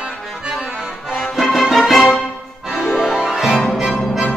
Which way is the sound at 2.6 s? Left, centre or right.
Centre.